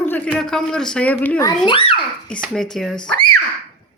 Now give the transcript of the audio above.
Buradaki rakamları sayabiliyor musun? Anne. İsmet Yağız.